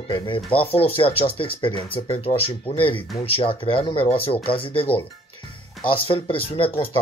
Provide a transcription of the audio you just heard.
Va folosi această experiență pentru a-și impune ritmul și a crea numeroase ocazii de gol. Astfel, presiunea constantă.